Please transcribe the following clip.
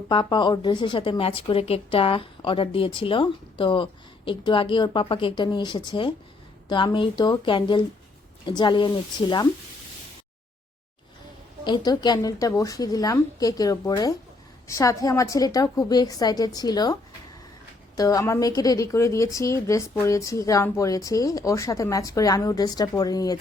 পাপা ওর ড্রেসের সাথে ম্যাচ করে কেকটা অর্ডার দিয়েছিল। তো একটু আগে ওর পাপা কেকটা নিয়ে এসেছে। তো আমি এই তো ক্যান্ডেল জ্বালিয়ে নিচ্ছিলাম। এই তো ক্যান্ডেলটা বসিয়ে দিলাম কেকের ওপরে। সাথে আমার ছেলেটাও খুবই এক্সাইটেড ছিল। তো আমার মেয়েকে রেডি করে দিয়েছি, ড্রেস পরিয়েছি, গাউন পরিয়েছি, ওর সাথে ম্যাচ করে আমিও ড্রেসটা পরে নিয়েছি।